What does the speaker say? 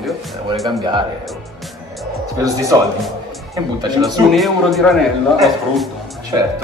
Vuole cambiare, speso sti soldi e buttacela su. Un euro di ranella, la sfrutto. Certo.